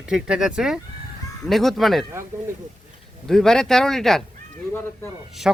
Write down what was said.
ঠিকঠাক আছে, নিখুঁত মানের। একদম নিখুঁত। দুইবারে 13 লিটার। দুইবারে 13।